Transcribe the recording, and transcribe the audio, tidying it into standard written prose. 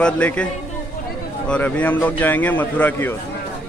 लेके, और अभी हम लोग जाएंगे मथुरा की ओर।